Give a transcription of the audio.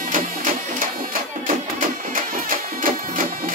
(no speech)